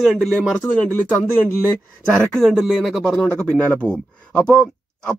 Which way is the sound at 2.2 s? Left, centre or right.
Centre.